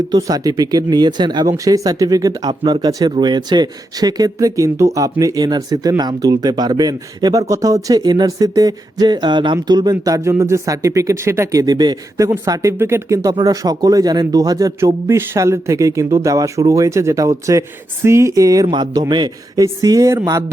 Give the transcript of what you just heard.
Certificate নিয়েছেন এবং সেই সার্টিফিকেট আপনার কাছে রয়েছে, সেক্ষেত্রে কিন্তু আপনি এনআরসিতে নাম তুলতে পারবেন। এবার কথা হচ্ছে এনআরসিতে যে নাম তুলবেন তার জন্য যে সার্টিফিকেট সেটা কে দেবে? দেখুন, সার্টিফিকেট কিন্তু আপনারা সকলেই জানেন 2024 সালের থেকেই কিন্তু দেওয়া শুরু হয়েছে, যেটা হচ্ছে সিএ এর মাধ্যমে। এই সিএ এর মাধ্যমে।